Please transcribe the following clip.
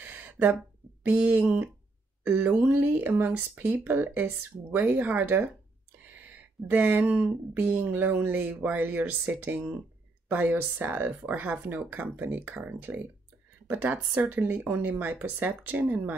That being lonely amongst people is way harder than being lonely while you're sitting by yourself or have no company currently. But that's certainly only my perception and my